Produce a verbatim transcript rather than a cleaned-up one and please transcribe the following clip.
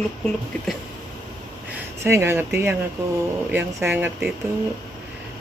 Kuluk-kuluk gitu. Saya nggak ngerti, yang aku yang saya ngerti itu.